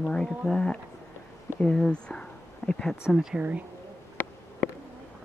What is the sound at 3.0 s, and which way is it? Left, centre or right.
Speech, centre.